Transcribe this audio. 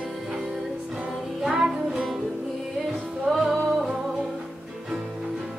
Steady I could ever wish for.